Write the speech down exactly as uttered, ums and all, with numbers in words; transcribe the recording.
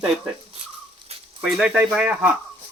Types आहेत. पहिला type आहे हा.